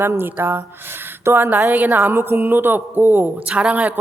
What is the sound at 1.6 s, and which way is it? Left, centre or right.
Speech, right.